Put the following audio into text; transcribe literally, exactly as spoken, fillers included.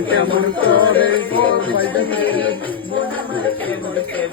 কেমন করে।